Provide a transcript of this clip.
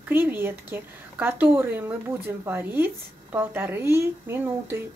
Креветки, которые мы будем варить 1,5 минуты.